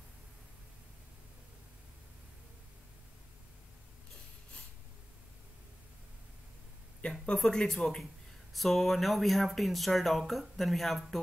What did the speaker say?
Yeah, perfectly it's working. So now we have to install Docker, then we have to